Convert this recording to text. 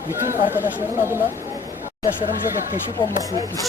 Bütün arkadaşların adına arkadaşlarımıza da teşvik olması için.